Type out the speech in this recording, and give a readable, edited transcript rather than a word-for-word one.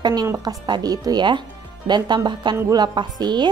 Yang bekas tadi itu ya, dan tambahkan gula pasir.